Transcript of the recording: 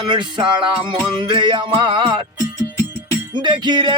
মানুষ ছাড়া মন রে আমার দেখি রে।